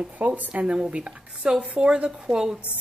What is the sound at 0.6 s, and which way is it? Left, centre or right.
Speech, right.